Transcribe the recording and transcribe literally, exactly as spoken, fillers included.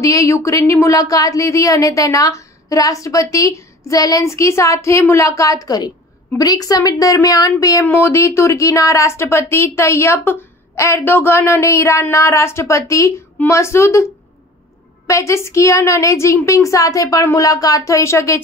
મોદીએ યુક્રેનની મુલાકાત લીધી અને તેના રાષ્ટ્રપતિ ઝેલેન્સ્કી સાથે મુલાકાત કરી. બ્રિક્સ સમિટ દરમિયાન પીએમ મોદી તુર્કીના રાષ્ટ્રપતિ તૈયબ એર્દોગન અને ઈરાનના રાષ્ટ્રપતિ મસૂદ પેઝેશ્કિયન અને જિનપિંગ સાથે પણ મુલાકાત થઈ શકે.